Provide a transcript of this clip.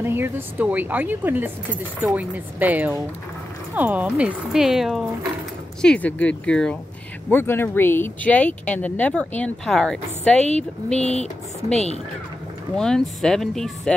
To hear the story. Are you going to listen to the story, Miss Bell? Oh, Miss Bell. She's a good girl. We're going to read Jake and the Never End Pirates, Save Me Smee, 177.